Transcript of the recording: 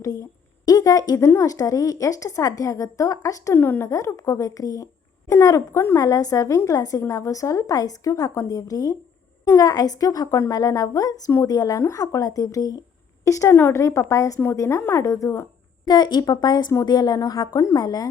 ಈಗ ಇದನ್ನು ಅಷ್ಟೇ ರೀ, ಎಷ್ಟು ಸಾಧ್ಯ ಆಗುತ್ತೋ ಅಷ್ಟು ನುಣ್ಣಗೆ ರುಬ್ಕೋಬೇಕ್ರಿ. ಇದನ್ನು ರುಬ್ಕೊಂಡ್ಮೇಲೆ ಸರ್ವಿಂಗ್ ಗ್ಲಾಸಿಗೆ ನಾವು ಸ್ವಲ್ಪ ಐಸ್ ಕ್ಯೂಬ್ ಹಾಕೊಂಡೀವ್ರಿ. ಹಿಂಗೆ ಐಸ್ ಕ್ಯೂಬ್ ಹಾಕೊಂಡ್ಮೇಲೆ ನಾವು ಸ್ಮೂದಿ ಎಲ್ಲಾನು ಹಾಕೊಳತ್ತೀವ್ರಿ. ಇಷ್ಟ ನೋಡ್ರಿ ಪಪಾಯ ಸ್ಮೂದಿನ ಮಾಡೋದು. ಈಗ ಈ ಪಪಾಯ ಸ್ಮೂದಿ ಎಲ್ಲಾನು ಹಾಕೊಂಡ್ಮೇಲೆ.